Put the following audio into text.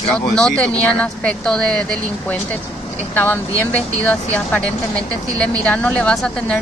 No tenían aspecto de delincuentes, estaban bien vestidos así aparentemente. Si le miras no le vas a tener.